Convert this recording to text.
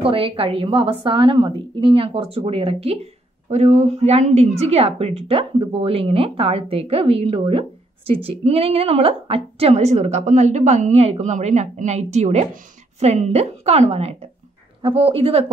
കുറേ കഴിയുമ്പോൾ അവസാനം മതി. ഇനി ഞാൻ കുറച്ചുകൂടി ഇറക്കി ഒരു 2 ഇഞ്ച് ഗ്യാപ്പ് ഇട്ടിട്ട് ഇതുപോലെ ഇങ്ങനെ താഴത്തേക്ക് വീണ്ടും ഒരു സ്റ്റിച്ച് ഇങ്ങനെ ഇങ്ങനെ നമ്മൾ അറ്റം വരെ ചെയ്ത് കൊടുക്കുക. അപ്പം നല്ലൊരു ഭംഗിയായിരിക്കും നമ്മുടെ നൈറ്റിയുടെ ഫ്രണ്ട് കാണുവാനായിട്ട്. അപ്പോൾ ഇത്.